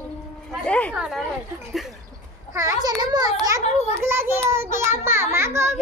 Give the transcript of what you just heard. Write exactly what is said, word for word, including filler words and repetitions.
हाँ चलो मौसिया को भूख लगी होगी, अब मामा को।